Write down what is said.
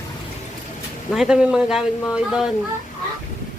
Nakita mo yung mga gamit mo doon.